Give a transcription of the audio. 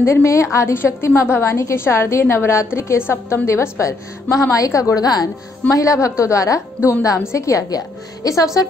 मंदिर में आदिशक्ति मां भवानी के शारदीय नवरात्रि के सप्तम दिवस पर महामाई का गुणगान महिला भक्तों द्वारा धूमधाम से किया गया। इस अवसर।